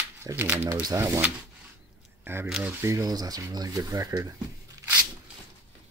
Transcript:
Everyone knows that one. Abbey Road Beatles, that's a really good record.